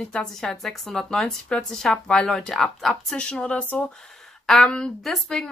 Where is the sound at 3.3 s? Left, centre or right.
Left.